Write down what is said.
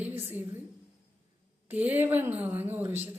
தயவு செய்து தேவைன்னா தாங்க ஒரு விஷயத்தை.